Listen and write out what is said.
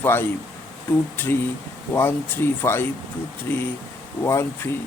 5 2 3 1 3 5 2 3 1 3।